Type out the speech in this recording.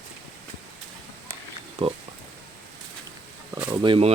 Po. May mga